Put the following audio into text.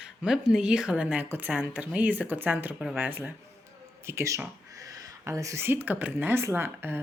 Ми б не їхали на екоцентр, ми її з екоцентру привезли. Тільки що. Але сусідка принесла.